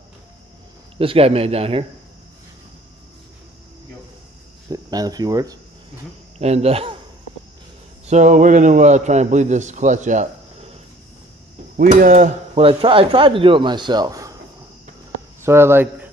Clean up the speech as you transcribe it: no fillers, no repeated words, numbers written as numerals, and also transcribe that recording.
This guy made down here. Yep. Man, a few words. And so we're going to try and bleed this clutch out. I tried to do it myself. So I like.